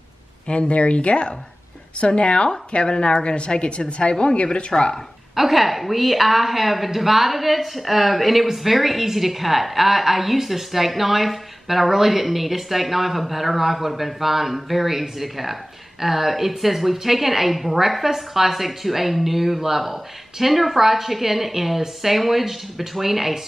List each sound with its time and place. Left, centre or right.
0.5 s a woman's voice: left
5.3 s a woman's voice: centre